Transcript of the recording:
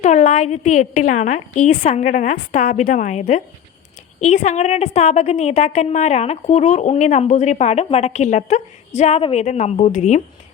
908 ഈ സംഘടന സ്ഥാപിതമായത്. ഈ സംഘടനയുടെ സ്ഥാപക നേതാക്കന്മാരാണ് കുറൂർ ഉണ്ണി നമ്പൂതിരിപ്പാടും വടക്കില്ലത്ത് ജാതവേദൻ നമ്പൂതിരിയും.